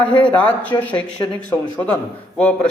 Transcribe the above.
आहे राज्य शैक्षणिक संशोधन व.